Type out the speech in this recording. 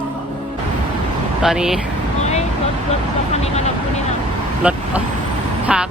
ตอนนี้ โอ้ยรถคันนี้มารับกูนี่นะ รถ พา